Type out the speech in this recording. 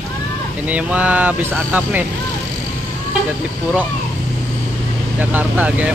Ini mah bis akap nih. Jatipuro Jakarta GM.